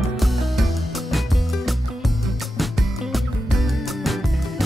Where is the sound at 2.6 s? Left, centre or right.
Centre.